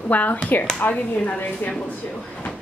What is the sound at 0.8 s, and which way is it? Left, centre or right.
Speech, left.